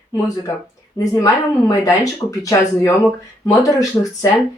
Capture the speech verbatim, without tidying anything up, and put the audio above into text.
Музика. На знімальному майданчику під час зйомок моторошних сцен.